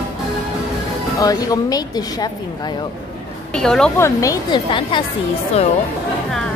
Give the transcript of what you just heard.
이거 메이드 셰프인가요? 여러분, 메이드 판타시 있어요.